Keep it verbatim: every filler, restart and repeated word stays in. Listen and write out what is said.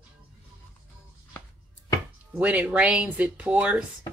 When it rains, it pours.